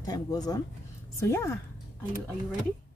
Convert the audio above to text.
Time goes on. So yeah, are you ready?